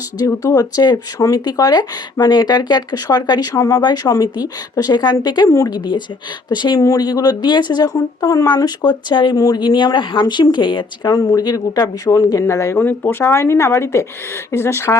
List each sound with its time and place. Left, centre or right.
0.2 s speech: left
5.5 s speech: left
5.7 s speech: left
7.9 s speech: left
8.4 s speech: left
9.3 s speech: left
9.6 s speech: left
11.1 s speech: left
12.8 s speech: left